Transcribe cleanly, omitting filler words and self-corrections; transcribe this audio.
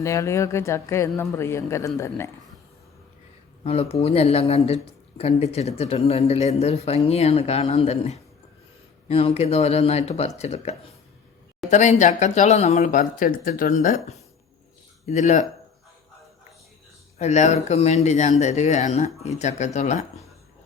മലയാളികൾക്ക് ചക്ക എന്നും പ്രിയങ്കരം തന്നെ. നമ്മൾ പൂഞ്ഞെല്ലാം കണ്ടിച്ചെടുത്തിട്ടുണ്ട്. കണ്ടില്ലേ, എന്തൊരു ഭംഗിയാണ് കാണാൻ തന്നെ. ഇനി നമുക്കിത് ഓരോന്നായിട്ട് പറിച്ചെടുക്കാം. ഇത്രയും ചക്കച്ചോളം നമ്മൾ പറിച്ചെടുത്തിട്ടുണ്ട്. ഇതിൽ എല്ലാവർക്കും വേണ്ടി ഞാൻ തരികയാണ് ഈ ചക്കച്ചുള.